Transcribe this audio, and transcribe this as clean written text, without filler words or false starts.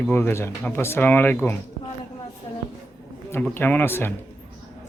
বলতে চান। আপু, আসসালামু আলাইকুম। ওয়ালাইকুম আসসালাম। আপু, কেমন আছেন?